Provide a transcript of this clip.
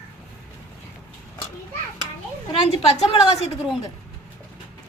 ஒரு 5 பச்சை மிளகா சேர்த்துக்குருவோங்க.